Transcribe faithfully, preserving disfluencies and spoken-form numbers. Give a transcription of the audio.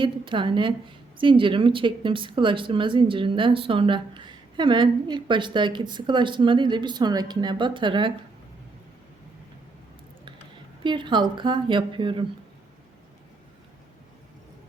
yedi tane zincirimi çektim sıkılaştırma zincirinden sonra hemen ilk baştaki sıkılaştırma değil de bir sonrakine batarak bir halka yapıyorum.